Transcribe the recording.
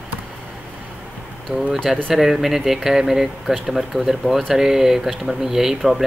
तो ज़्यादा सारे मैंने देखा है मेरे कस्टमर के उधर बहुत सारे कस्टमर में यही प्रॉब्लम।